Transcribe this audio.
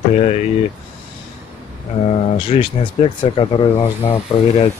И жилищная инспекция, которая должна проверять.